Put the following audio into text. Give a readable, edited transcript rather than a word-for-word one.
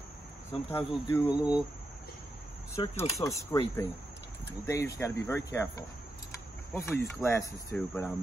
Sometimes we'll do a little circular saw scraping. A little dangerous, gotta be very careful. Also use glasses too, but I'm